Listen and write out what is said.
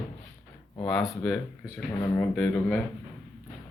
ও আসবে কিছুক্ষণের মধ্যে রুমে।